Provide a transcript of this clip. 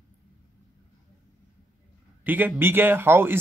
ठीक है, बी क्या है, how is